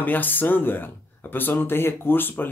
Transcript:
Ameaçando ela. A pessoa não tem recurso para